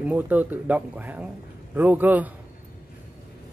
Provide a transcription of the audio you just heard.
Motor tự động của hãng Roger.